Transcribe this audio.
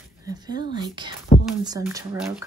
I feel like pulling some tarot.